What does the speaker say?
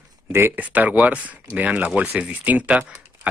De Star Wars. Vean, la bolsa es distinta.